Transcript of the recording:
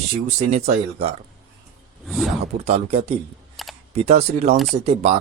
शिवसेनेचा एल्गार. शहापूर तालुक्यातील पिताश्री लॉन्स येथे 12.